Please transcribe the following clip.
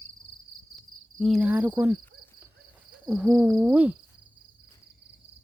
นี่นะคะทุกคน โอ้โหย